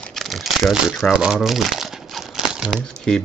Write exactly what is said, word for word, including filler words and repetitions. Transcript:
Nice Judge or Trout auto. Nice. K.